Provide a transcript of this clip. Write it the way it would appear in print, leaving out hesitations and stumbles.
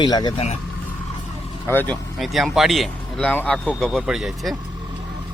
લાગે તને. હવે જો અહીંથી આમ પાડીએ એટલે આમ આખું ગબર પડી જાય છે.